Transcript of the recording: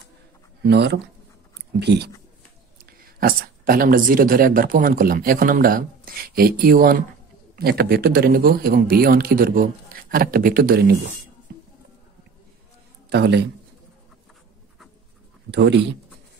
নর ভি। আচ্ছা, তাহলে আমরা জিরো ধরে একবার প্রমাণ করলাম। এখন আমরা এই ই ওয়ান একটা ভেক্টর ধরে নিব এবং ভি ওয়ান কি ধরবো, আর একটা ভেক্টর ধরে নিব। তাহলে ধরি।